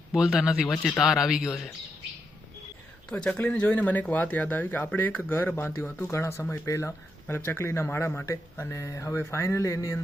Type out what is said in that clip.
બોલતા નથી, વચ્ચે તાર આવી ગયો છે. તો ચકલીને જોઈને મને એક વાત યાદ આવી કે આપણે એક ઘર બાંધ્યું હતું ઘણા સમય પહેલાં, મતલબ ચકલીના માળા માટે, અને હવે ફાઇનલી એની અંદર.